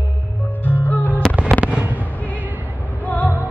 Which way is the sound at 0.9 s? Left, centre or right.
Left.